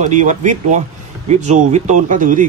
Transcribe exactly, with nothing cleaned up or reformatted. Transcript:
Đi bắt vít đúng không? Vít dù, vít tôn các thứ thì.